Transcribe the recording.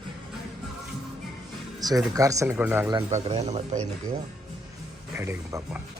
So இது கார்சனுக்கு கொண்டு வாங்கலான்னு பார்க்குறேன் நம்ம பையனுக்கு. எப்படி இருக்குன்னு பார்ப்போம்.